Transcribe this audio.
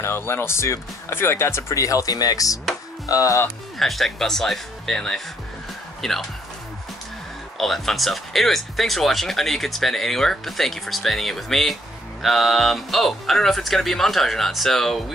Lentil soup. I feel like that's a pretty healthy mix. Hashtag bus life, van life, you know, all that fun stuff. Anyways, thanks for watching. I know you could spend it anywhere, but thank you for spending it with me. Oh, I don't know if it's gonna be a montage or not, so we